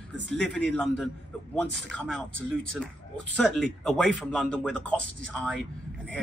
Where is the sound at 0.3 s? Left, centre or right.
Centre.